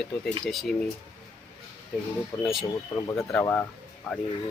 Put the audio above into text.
येतो त्यांच्याशी मी. ते व्हिडिओ पूर्ण शेवटपर्यंत बघत राहा आणि.